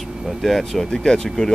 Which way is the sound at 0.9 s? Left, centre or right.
Centre.